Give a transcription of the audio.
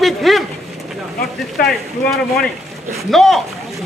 With him. Not this time, tomorrow morning. No.